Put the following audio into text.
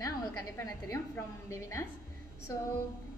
உங்களுக்கு கண்டிப்பாக எனக்கு தெரியும், ஃப்ரம் தேவினாஸ். ஸோ.